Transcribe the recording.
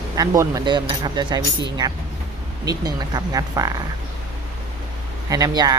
ด้านบนเหมือนเดิมนะครับ จะใช้วิธีงัด นิดนึงนะครับ งัดฝา ให้น้ำยา